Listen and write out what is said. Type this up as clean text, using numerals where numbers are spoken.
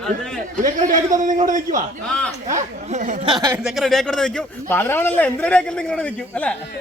ഇതൊക്കെ റെഡിയാക്കി തന്നെ നിങ്ങളോട് നിൽക്കുവാ. ഇതൊക്കെ റെഡിയാക്കി കൊടുത്ത് നിൽക്കും. പാതിരാമണല്ലേ, എന്ത് റെഡിയാക്കി നിങ്ങളോട് നിൽക്കും അല്ലേ?